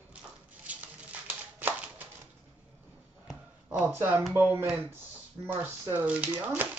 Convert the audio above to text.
All-time moments, Marcel Dionne.